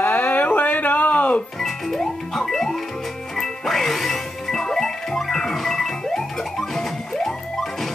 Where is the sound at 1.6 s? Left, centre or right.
Centre.